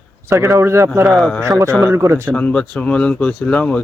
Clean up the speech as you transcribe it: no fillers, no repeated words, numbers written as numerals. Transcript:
Circuit হাউসে আপনারা সংবাদ সম্মেলন করেছেন? সংবাদ সম্মেলন করেছিলাম।